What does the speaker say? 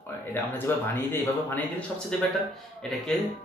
এটা আমরা যেভাবে বানিয়ে দিই এভাবে বানিয়ে দিলে সবচেয়ে বেটার। এটাকে।